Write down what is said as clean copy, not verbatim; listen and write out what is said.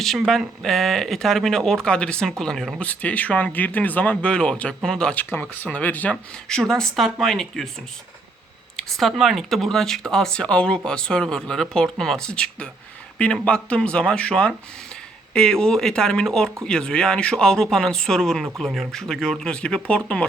İçin ben Ethermine.org adresini kullanıyorum. Bu siteye şu an girdiğiniz zaman böyle olacak. Bunu da açıklama kısmına vereceğim. Şuradan Start Mining diyorsunuz. Start Mining de buradan çıktı. Asya, Avrupa serverları, port numarası çıktı. Benim baktığım zaman şu an EU Ethermine.org yazıyor. Yani şu Avrupa'nın serverını kullanıyorum. Şurada gördüğünüz gibi port numarası.